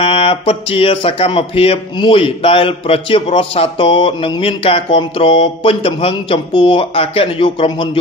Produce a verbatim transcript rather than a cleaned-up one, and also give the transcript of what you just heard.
ពិតជាសកម្មភាពមួយដែលប្រជាពលរដ្ឋសាទរនិងមានការគាំទ្រពេញទំហឹងចំពោះអគ្គនាយកក្រុមហ៊ុន។